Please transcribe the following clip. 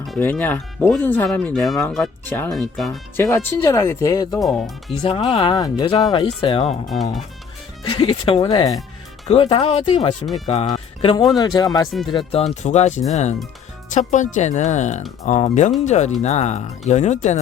왜냐? 모든 사람이 내 마음 같지 않으니까. 제가 친절하게 대해도 이상한 여자가 있어요. 그렇기 때문에 그걸 다 어떻게 맞춥니까? 그럼 오늘 제가 말씀드렸던 두 가지는, 첫 번째는 명절이나 연휴 때는